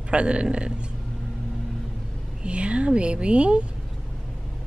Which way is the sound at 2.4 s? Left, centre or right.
Right.